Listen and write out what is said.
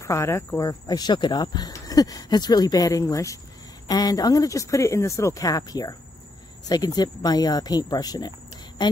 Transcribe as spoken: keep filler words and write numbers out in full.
Product, or I shook it up. That's really bad English. And I'm gonna just put it in this little cap here so I can dip my uh, paintbrush in it. And